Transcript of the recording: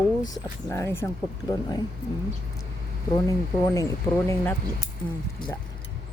Rose at na isang putlon ay. Pruning, pruning, pruning nat. Da.